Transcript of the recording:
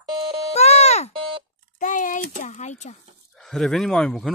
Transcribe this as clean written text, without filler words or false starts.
Bă! Da, e aici, aici. Revenim, oameni buni, că nu.